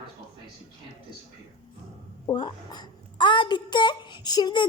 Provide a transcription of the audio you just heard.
Well face, he can't disappear. Aa, bitti. Şimdi.